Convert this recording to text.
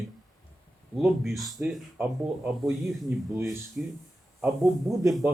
Лобісти або їхні близькі, або буде.